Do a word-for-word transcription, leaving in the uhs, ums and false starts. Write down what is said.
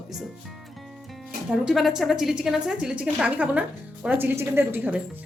কিছু। তা রুটি বানাচ্ছি আমরা, চিলি চিকেন আছে, চিলি চিকেনটা আমি খাবো না, ওরা চিলি চিকেন দিয়ে রুটি খাবে।